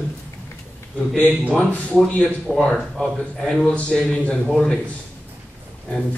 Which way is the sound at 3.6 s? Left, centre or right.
Centre.